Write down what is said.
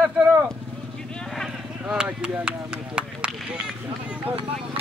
Δεύτερο! Α, κυρία γάμο.